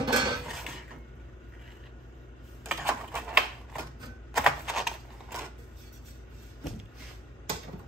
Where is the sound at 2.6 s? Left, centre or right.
Centre.